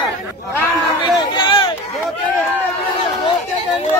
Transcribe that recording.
Boat එක එන්න.